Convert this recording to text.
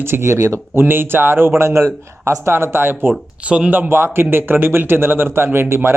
കീറിയതും. ഉന്നയിച്ച ആരോപണങ്ങൾ അസ്ഥാനത്തായപ്പോൾ സ്വന്തം വാക്കിന്റെ ക്രെഡിബിലിറ്റി നിലനിർത്താൻ വേണ്ടി.